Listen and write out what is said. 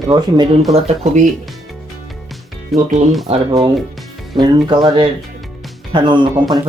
অবশ্যই মেরুন কালারটা খুবই নতুন, আর এবং মেরুন কালারের ফ্যান অন্য কোম্পানি।